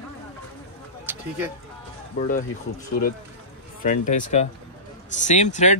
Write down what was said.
ठीक है, बड़ा ही खूबसूरत फ्रंट है इसका, सेम थ्रेड।